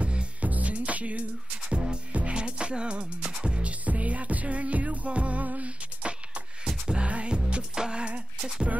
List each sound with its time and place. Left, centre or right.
0.0 s music: right